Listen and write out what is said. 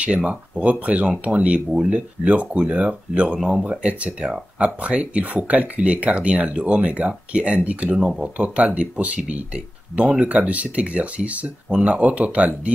Schéma représentant les boules, leurs couleurs, leur nombre, etc. Après, il faut calculer cardinal de oméga qui indique le nombre total des possibilités. Dans le cas de cet exercice, on a au total 10